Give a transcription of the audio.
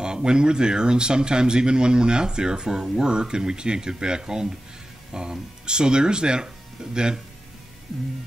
When we're there, and sometimes even when we're not there for work and we can't get back home. So there is that.